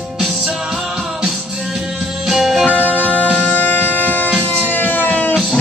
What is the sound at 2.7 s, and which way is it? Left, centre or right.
Music, right.